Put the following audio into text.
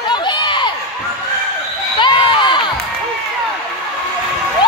Go in! Foul!